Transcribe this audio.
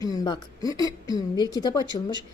Bak bir kitap açılmış.